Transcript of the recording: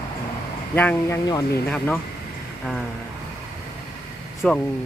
อย่างยอดนี้นะครับเนาะ ช่วง